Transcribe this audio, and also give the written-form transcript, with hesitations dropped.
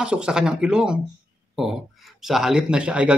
Sa kanyang ilong. Oh, sa halip na siya ay